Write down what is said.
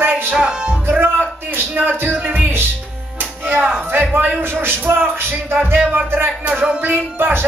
Reisa gratis, naturligvis. Ja, for jeg var jo så svaksynt at det vart regna som blindpassasjer.